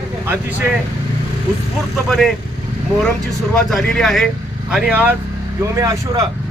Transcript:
अतिशय उत्स्फूर्तपणे मोहरमची सुरुवात झालेली आहे आणि आज योमे आशुरा.